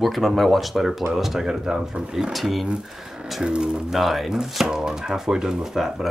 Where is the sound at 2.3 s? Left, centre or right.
Centre.